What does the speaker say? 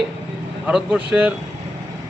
ভারতবর্ষের।